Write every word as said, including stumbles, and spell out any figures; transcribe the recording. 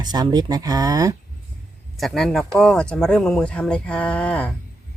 สามลิตรนะคะ จากนั้นเราก็จะมาเริ่มลงมือทำเลยค่ะ